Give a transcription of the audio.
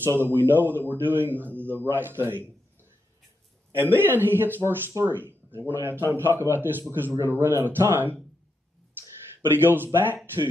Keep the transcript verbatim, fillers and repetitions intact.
So that we know that we're doing the right thing. And then he hits verse three. And we're not going to have time to talk about this because we're going to run out of time. But he goes back to